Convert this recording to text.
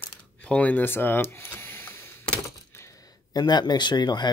Pulling this up, and that makes sure you don't have